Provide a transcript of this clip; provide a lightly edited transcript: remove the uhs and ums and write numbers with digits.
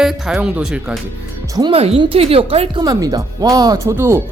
다용도실까지 정말 인테리어 깔끔합니다. 와, 저도.